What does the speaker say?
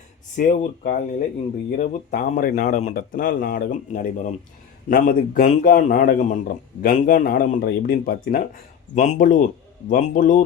சேவூர் காலனியில் இன்று இரவு தாமரை நாடக மன்றத்தினால் நாடகம் நடைபெறும். நமது கங்கா நாடக மன்றம், கங்கா நாடக மன்றம் எப்படின்னு பார்த்தீங்கன்னா வம்பலூர்.